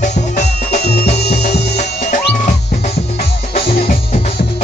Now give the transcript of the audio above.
(no speech)